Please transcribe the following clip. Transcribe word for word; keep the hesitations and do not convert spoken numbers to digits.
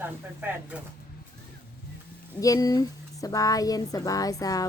เย็นสบายเย็นสบายสาว